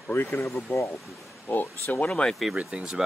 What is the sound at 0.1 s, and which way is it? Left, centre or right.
Speech, left.